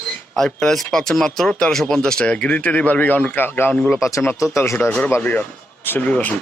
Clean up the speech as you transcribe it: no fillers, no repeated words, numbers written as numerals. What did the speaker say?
আর price পাচ্ছেন মাত্র 1350 টাকা। গ্লিটারি বারবি গাউনগুলো পাচ্ছেন মাত্র 1300 টাকা করে বারবি গাউন শিল্পী ফ্যাশন।